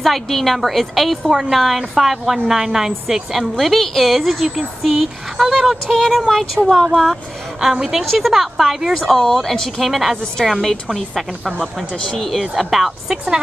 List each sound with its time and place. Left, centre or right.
0.0 s a woman's voice: centre
7.6 s a woman's voice: centre
11.9 s speech: centre
12.2 s a woman's voice: centre